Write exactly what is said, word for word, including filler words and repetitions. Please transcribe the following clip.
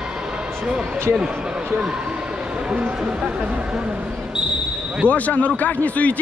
Челюсть, челюсть. Гоша, на руках не суетись.